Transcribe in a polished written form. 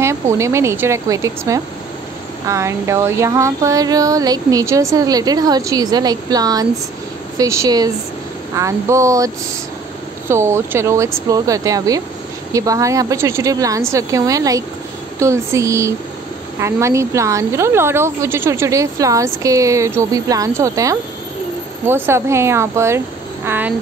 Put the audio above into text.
हैं पुणे में nature aquatics में। एंड यहाँ पर लाइक नेचर से रिलेटेड हर चीज़ है, like plants, fishes and birds. So चलो एक्सप्लोर करते हैं अभी। ये बाहर यहाँ पर छोटे छोटे प्लांट्स रखे हुए हैं, like tulsi and money plant, you know lot of जो छोटे छोटे फ्लावर्स के जो भी प्लांट्स होते हैं वो सब हैं यहाँ पर। एंड।